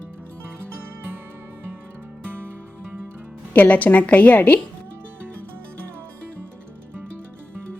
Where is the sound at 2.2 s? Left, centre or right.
Right.